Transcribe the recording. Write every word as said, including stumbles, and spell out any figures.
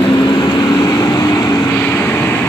(no speech)